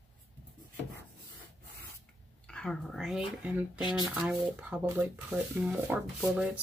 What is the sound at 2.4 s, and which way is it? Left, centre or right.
Speech, centre.